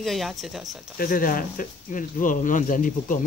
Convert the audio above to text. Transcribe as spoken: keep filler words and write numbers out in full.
一个牙齿的舌头。对对对啊，这因为如果我们人力不够。